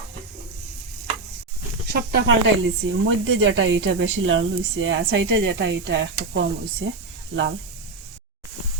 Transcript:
সবটা পাল্টাই লিছি, মধ্যে যেটা এটা বেশি লাল হয়েছে আর সাইডে যেটা এটা একটু কম হয়েছে লাল।